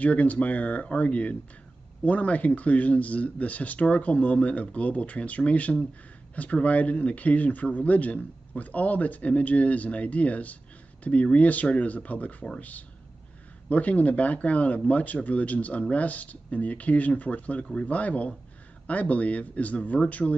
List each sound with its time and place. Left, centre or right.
0.0 s speech: left